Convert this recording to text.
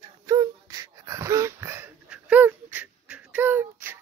Crunch, crunch, crunch, crunch.